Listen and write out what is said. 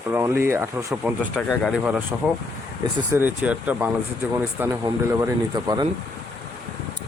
Only 1850 টাকা গাড়ি ভাড়া সহ এসএসের এই চেয়ারটা বাংলাদেশের যে কোনো স্থানে হোম ডেলিভারি নিতে পারেন।